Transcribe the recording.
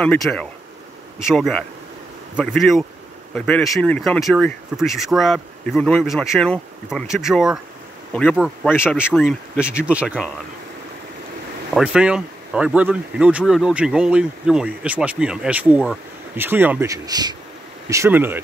MGTOW. That's all I got. If you like the video, like badass scenery in the commentary, feel free to subscribe. If you want to donate, visit my channel. You find the tip jar on the upper right side of the screen. That's the G plus icon. All right, fam. All right, brethren. You know drill, you know routine only. They're only SYSPM. As for these Cleon bitches, these feminine.